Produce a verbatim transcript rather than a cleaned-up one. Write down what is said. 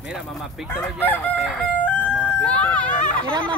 Mira, mamá Pig se lo lleva a ustedes. La mamá Pig no se lo puede dar. Mira, mamá.